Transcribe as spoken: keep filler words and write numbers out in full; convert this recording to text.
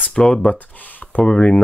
Explode, but probably.